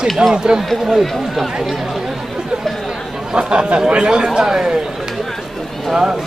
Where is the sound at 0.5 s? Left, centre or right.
Centre.